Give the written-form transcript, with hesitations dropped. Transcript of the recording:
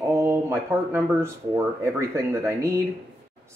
All my part numbers for everything that I need.